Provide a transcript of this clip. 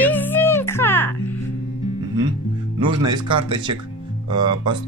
Резинка. Угу. Нужно из карточек